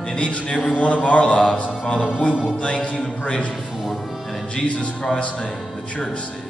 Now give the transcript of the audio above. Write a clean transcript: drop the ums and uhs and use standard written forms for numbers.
in each and every one of our lives. And Father, we will thank you and praise you for it. And in Jesus Christ's name, the church said.